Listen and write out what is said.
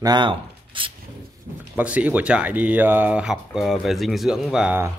Nào, bác sĩ của trại đi học về dinh dưỡng và.